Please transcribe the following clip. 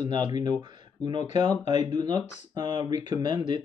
An Arduino Uno card. I do not recommend it.